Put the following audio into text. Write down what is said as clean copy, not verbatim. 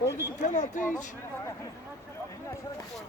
Oradaki penaltı hiç.